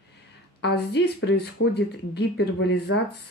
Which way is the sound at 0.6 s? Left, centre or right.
Left.